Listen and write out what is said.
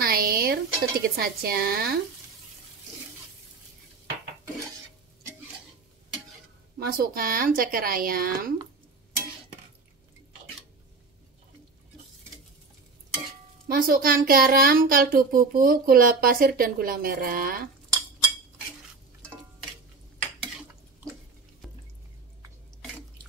Air sedikit saja. Masukkan ceker ayam. Masukkan garam, kaldu bubuk, gula pasir, dan gula merah.